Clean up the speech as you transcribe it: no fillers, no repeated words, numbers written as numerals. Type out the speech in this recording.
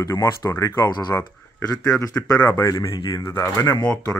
Löytyy maston rikausosat ja sitten tietysti peräpeili, mihin kiinnitetään venemoottori.